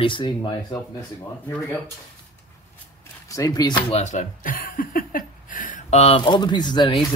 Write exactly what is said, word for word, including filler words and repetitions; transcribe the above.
Seeing myself missing one. Here we go. Same pieces last time. um, all the pieces that I need to.